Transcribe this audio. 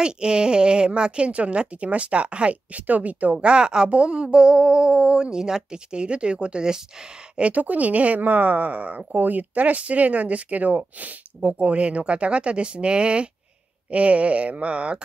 はい、まあ、顕著になってきました。はい。人々がアボンボーになってきているということです。特にね、まあ、こう言ったら失礼なんですけど、ご高齢の方々ですね。まあ、